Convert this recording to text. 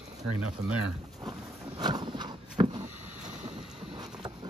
There ain't nothing there.